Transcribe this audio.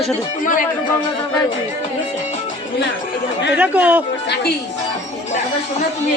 সাথে। এটা কো।